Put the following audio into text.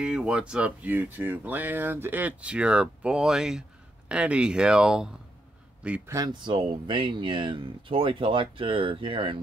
What's up, YouTube land? It's your boy, Eddie Hill, the Pennsylvanian toy collector here in